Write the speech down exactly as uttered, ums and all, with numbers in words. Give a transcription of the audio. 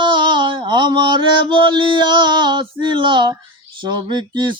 আমারে বলিয়াছিলা সব কিছু।